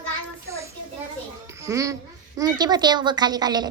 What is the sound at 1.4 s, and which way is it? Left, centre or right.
A woman's voice, centre.